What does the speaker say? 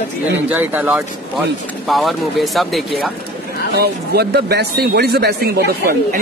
You enjoy it a lot. बहुत power movie है, सब देखिएगा। What is the best thing about the film?